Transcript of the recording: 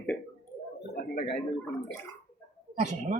আসো।